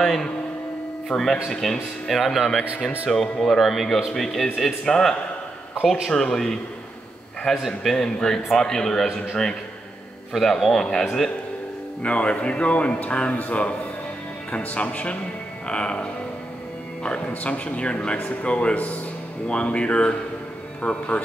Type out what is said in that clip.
For Mexicans, and I'm not Mexican, so we'll let our amigo speak, is it's not culturally hasn't been very popular as a drink for that long, has it? No, if you go in terms of consumption, our consumption here in Mexico is 1 liter per person.